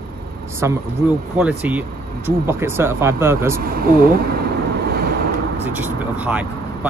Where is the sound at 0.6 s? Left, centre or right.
Centre.